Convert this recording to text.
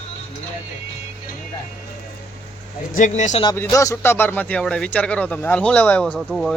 રિઝિગ્નેશન આપી દીધો સુટ્ટા બારમાંથી. આપણે વિચાર કરો તમે. હાલ હું લેવા આવ્યો છો તું હવે?